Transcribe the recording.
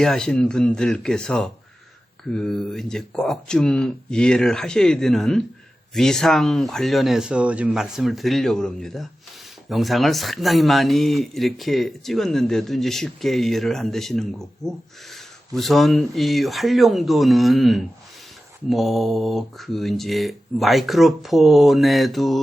이해하신 분들께서 이제 꼭 좀 이해를 하셔야 되는 위상 관련해서 좀 말씀을 드리려고 합니다. 영상을 상당히 많이 이렇게 찍었는데도 이제 쉽게 이해를 안 되시는 거고, 우선 이 활용도는 뭐 이제 마이크로폰에도